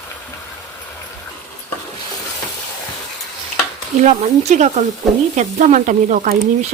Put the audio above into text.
ఇలా మంచిగా కలుపుకొని పెద్ద మంట మీద ఒక 5 నిమిషాలు.